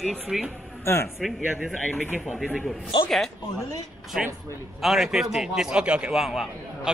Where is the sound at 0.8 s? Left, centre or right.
Left.